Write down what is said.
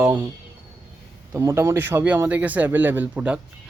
তো মোটামুটি সবই আমাদের কাছে অ্যাভেলেবেল প্রোডাক্ট।